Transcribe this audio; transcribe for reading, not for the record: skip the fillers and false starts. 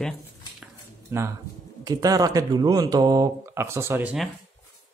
Oke. Nah, kita rakit dulu untuk aksesorisnya.